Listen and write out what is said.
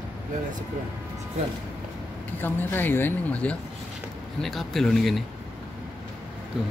Lah, syukran. Syukran. Iki kamera ya eneng, Mas, ya. Enek kabeh lho ning kene. Tuh.